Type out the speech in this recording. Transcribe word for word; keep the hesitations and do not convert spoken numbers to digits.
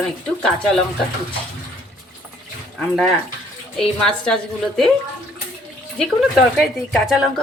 একটু কাঁচা লঙ্কা কুচি। আমরা এই মাছ টাছগুলোতে, যে কোনো তরকারিতেই কাঁচা লঙ্কা।